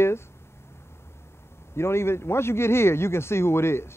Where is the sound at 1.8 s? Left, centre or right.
Left.